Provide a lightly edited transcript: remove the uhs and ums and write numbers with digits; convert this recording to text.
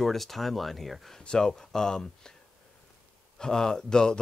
Shortest timeline here. So the